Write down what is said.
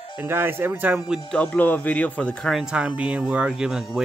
And guys, every time we upload a video for the current time being, we are giving away